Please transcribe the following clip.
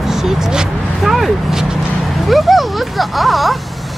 She's so. You can lift it up.